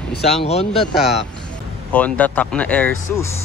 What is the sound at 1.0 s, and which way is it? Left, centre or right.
Speech, left.